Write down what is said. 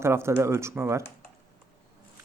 Tarafta da ölçme var.